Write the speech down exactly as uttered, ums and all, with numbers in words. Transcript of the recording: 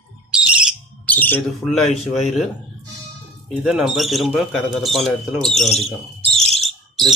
இப்போ இது ஃபுல்லாகிடுச்சு வயிறு. இதை நம்ம திரும்ப கத கதப்பான இடத்துல விட்டுற வேண்டியதுதான். இந்த.